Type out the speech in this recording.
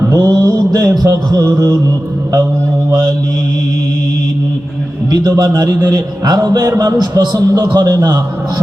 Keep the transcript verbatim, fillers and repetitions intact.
বুদে ফখরুল আউয়ালিন। বিধবা নারীদের আরবের মানুষ পছন্দ করে না।